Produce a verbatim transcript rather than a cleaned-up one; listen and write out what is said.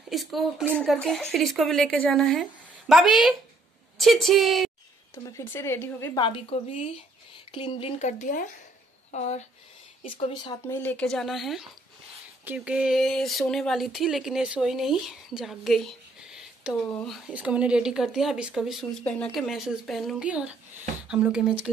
इसको क्लीन करके फिर इसको भी लेके जाना है। बाबी छी छी। तो मैं फिर से रेडी हो गई, बाबी को भी क्लीन व्लीन कर दिया है और इसको भी साथ में ही लेके जाना है क्योंकि सोने वाली थी लेकिन ये सोई नहीं, जाग गई। तो इसको मैंने रेडी कर दिया। अब इसको भी शूज़ पहना के मैं शूज़ पहन लूँगी और हम लोग एम एच के।